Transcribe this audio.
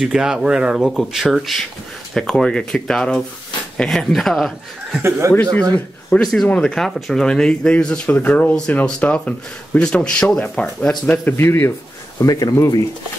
You got, we're at our local church that Corey got kicked out of, and we're just using one of the conference rooms. I mean, they use this for the girls, you know, stuff, and we just don't show that part. That's the beauty of making a movie.